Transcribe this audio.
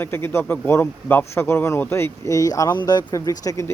একটা কিন্তু আপনার গরম ব্যবসা গরমের মতো এই আরামদায়ক ফেব্রিক্সটা কিন্তু।